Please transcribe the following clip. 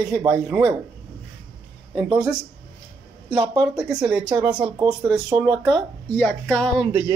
Eje va a ir nuevo. Entonces, la parte que se le echa grasa al cóster es solo acá y acá donde